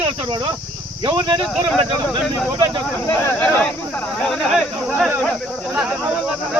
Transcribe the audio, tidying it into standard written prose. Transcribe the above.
వాడు ఎవరినైనా దూరం పెట్టాలి. మేము మీకు ఒబే చేస్తాం.